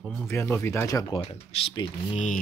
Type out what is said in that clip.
Vamos ver a novidade agora. Espelhinho.